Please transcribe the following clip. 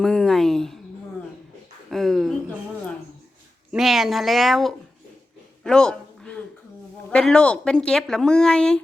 เมื่อย เมื่อย เออ นี่ก็เมื่อย แม่นหั้นแล้ว โรค ยืดคือบ่ เป็นโรคเป็นเจ็บแล้วเมื่อย